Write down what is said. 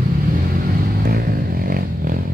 (no speech)